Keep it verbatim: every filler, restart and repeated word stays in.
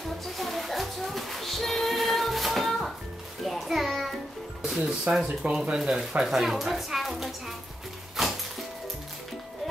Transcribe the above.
最佳的得主是我。耶！是三十公分的快拆阳台。我会拆，我会拆。